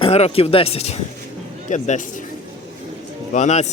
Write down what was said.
Років 10. Яке 10? 12.